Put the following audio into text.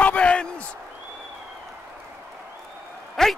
Robins!